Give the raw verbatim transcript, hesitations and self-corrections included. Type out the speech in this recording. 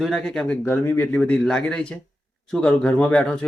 ધોઈ નાખીએ, કેમ કે ગરમી બી એટલી બધી લાગી રહી છે. શું કરું, ઘરમાં બેઠો છું.